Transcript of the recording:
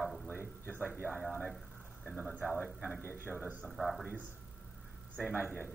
Probably, just like the ionic and the metallic kind of showed us some properties. Same idea.